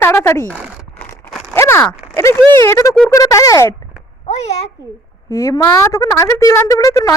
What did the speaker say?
তাড়াতাড়ি। এ মা, এটা কি? এটা তো কুরকুরে প্যাকেট। ওই একই। এ মা, তোকে নারকেল তেল আনতে বলে তো।